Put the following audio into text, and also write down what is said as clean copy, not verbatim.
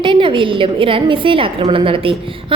Tell അവീവിലും Iran missile ആക്രമണം നടത്തി.